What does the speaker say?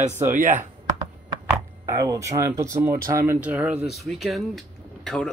So yeah, I will try and put some more time into her this weekend.